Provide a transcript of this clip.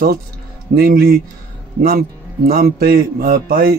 Namely Nam Pai.